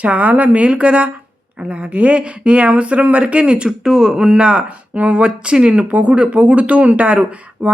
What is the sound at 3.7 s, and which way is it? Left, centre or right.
Speech, centre.